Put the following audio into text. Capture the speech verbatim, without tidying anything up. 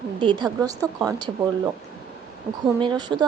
দ্বিধাগ্রস্ত কণ্ঠে বলল, ঘুমের ওষুধও।